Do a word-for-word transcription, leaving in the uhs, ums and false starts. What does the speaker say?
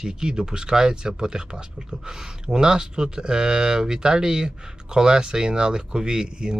Який допускається по техпаспорту. У нас тут е, в Італії колеса і на легкові, і